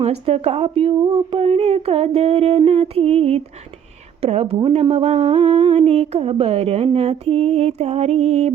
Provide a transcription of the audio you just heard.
મસ્તક આપ્યું પણ કદર નથી, પ્રભુ નમવાની ખબર નથી તારી.